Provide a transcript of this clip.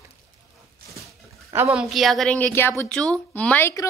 अब हम किया करेंगे क्या पुच्चू? माइक्रो।